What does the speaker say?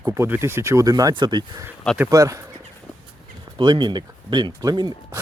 По 2011, а тепер племінник. Блін, племінник.